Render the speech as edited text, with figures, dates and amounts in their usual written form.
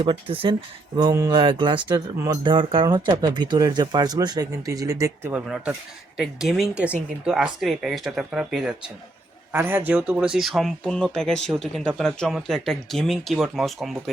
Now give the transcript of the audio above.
পারতেছেন। এবং গ্লাসটার মধ্যে হওয়ার কারণ হচ্ছে আপনার ভিতরের যে পার্টসগুলো সেটা কিন্তু ইজিলি দেখতে পারবেন, অর্থাৎ একটা গেমিং কেসিং কিন্তু আজকের এই প্যাকেজটাতে আপনারা পেয়ে যাচ্ছেন। আর হ্যাঁ, যেহেতু বলেছি সম্পূর্ণ প্যাকেজ, সেহেতু কিন্তু আপনারা চমৎকার একটা gaming keyboard mouse combo পেয়ে।